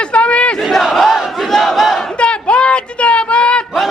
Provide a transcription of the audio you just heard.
ইসলামী জিন্দাবাদ, জিন্দাবাদ, জিন্দাবাদ।